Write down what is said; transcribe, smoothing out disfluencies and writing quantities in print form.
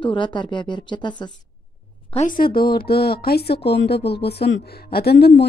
Туура тарбия берип жатасыз. Кайсы доордо, кайсы коомдо болбосун, адамдын.